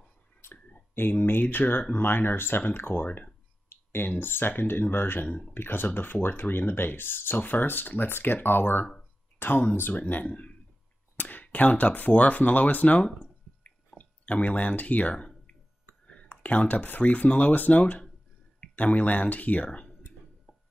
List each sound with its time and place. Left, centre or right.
0.4 s clicking: left
1.1 s speech: left